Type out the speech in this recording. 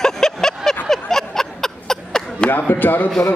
यहाँ पे चारों तरफ।